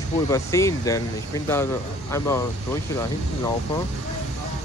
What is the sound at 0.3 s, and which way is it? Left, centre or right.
Speech, centre.